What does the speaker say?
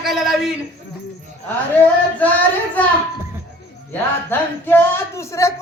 टाकायला लावीन. अरे जा रे जा, या धमक्या दुसऱ्या.